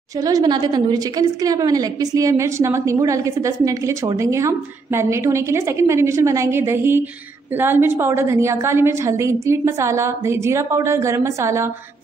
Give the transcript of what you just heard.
चलो आज बनाते हैं तंदूरी चिकन। इसके लिए यहाँ पे मैंने लेग पीस लिया है, मिर्च, नमक, नींबू डाल के इसे 10 मिनट के लिए छोड़ देंगे हम मैरिनेट होने के लिए। सेकंड मैरिनेशन बनाएंगे दही, लाल मिर्च पाउडर, धनिया, काली मिर्च, हल्दी, मीट मसाला, दही, जीरा पाउडर, गरम मसाला,